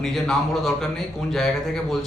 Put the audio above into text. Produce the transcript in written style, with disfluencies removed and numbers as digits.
নিজের নাম বলা দরকার নেই, কোন জায়গা থেকে বলছেন।